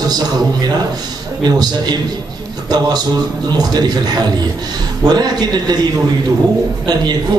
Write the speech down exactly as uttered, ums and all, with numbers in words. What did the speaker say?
نستنسخه من من وسائل التواصل المختلفة الحالية، ولكن الذي نريده أن يكون.